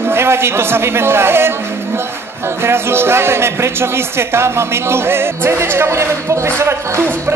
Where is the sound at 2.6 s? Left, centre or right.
Right.